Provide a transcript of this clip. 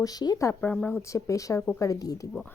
বসিয়ে তারপর আমরা হচ্ছে প্রেশার কুকারে দিয়ে দিব।